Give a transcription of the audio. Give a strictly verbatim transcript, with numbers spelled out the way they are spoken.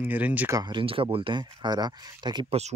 रिंजका रिंजका बोलते हैं हरा, ताकि पशु।